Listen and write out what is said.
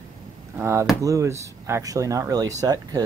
The glue is actually not really set because